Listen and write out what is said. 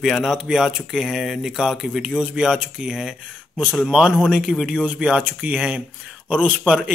बयानात भी आ चुके हैं, निकाह की वीडियोस भी आ चुकी हैं, मुसलमान होने की वीडियोस भी आ चुकी हैं और उस पर।